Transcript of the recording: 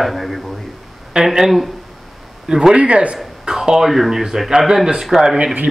Maybe believe. And what do you guys call your music? I've been describing it to people.